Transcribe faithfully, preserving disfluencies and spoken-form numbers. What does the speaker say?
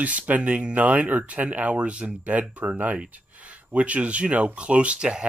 Spending nine or ten hours in bed per night, which is, you know, close to